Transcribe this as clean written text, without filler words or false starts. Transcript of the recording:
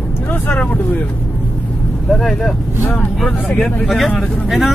Sir അങ്ങോട്ട് പോയോ?